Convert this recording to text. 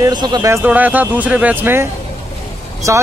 150 का बैच दौड़ाया था, दूसरे बैच में।